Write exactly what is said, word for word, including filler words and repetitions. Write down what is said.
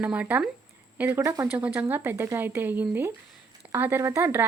అన్నమాట. ఇది కూడా కొంచెం కొంచెంగా పెద్దగా అయితే అయ్యింది. ఆ తర్వాత డ్రా.